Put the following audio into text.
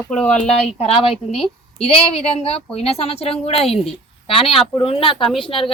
వల్ల ఈ ఖరాబ్ అవుతుంది. ఇదే విధంగా పోయిన సంవత్సరం కూడా అయింది. కానీ అప్పుడున్న కమిషనర్.